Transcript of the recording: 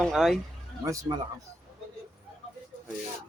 Ay, Mas malakas. Ayan.